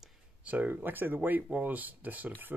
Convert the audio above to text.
So, like I say, the weight was the sort of